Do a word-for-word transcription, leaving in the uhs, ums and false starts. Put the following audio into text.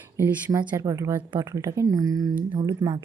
ইলিশ মাছ আর পটল পটলটাকে নুন হলুদ মাখিয়ে।